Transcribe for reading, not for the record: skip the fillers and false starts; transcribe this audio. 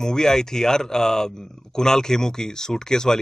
Movie आई थी यार कुणाल खेमू की, सूटकेस वाली।